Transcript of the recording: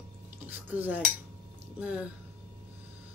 Сказать.